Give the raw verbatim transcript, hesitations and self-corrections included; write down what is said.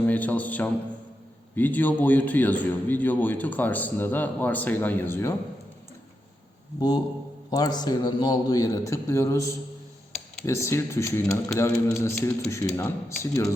Çalışacağım. Video boyutu yazıyor. Video boyutu karşısında da varsayılan yazıyor. Bu varsayılanın olduğu yere tıklıyoruz ve sil tuşuyla, klavyemizin sil tuşuyla siliyoruz.